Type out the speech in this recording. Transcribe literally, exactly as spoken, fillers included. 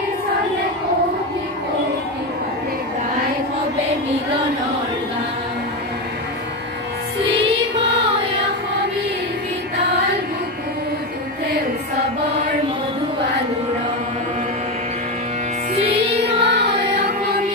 চলে কৌশিক কৌশিক গাই সবে মিলনৰ গান। শ্ৰীময় অসমীৰ শীতল বুকুত উঠে উৎসৱৰ মধু আলোড়ন। শ্ৰীময়।